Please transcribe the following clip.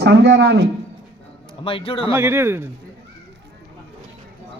Sandhyarani. అమ్మ ఇటు చూడు. అమ్మ ఇటు.